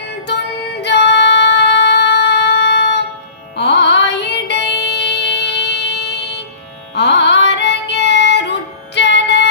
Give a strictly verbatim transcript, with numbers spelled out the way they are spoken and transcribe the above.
துஞ்சா ஆயிடை ஆரஞருற்றன.